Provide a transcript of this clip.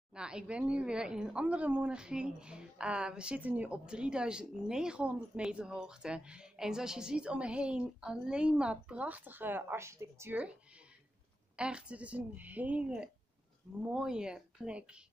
Nou, ik ben nu weer in een andere monarchie. We zitten nu op 3900 meter hoogte. En zoals je ziet om me heen, alleen maar prachtige architectuur. Echt, het is een hele mooie plek.